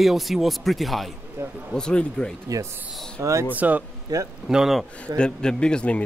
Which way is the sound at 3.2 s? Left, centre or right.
Right.